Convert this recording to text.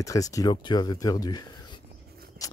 13 kilos que tu avais perdus.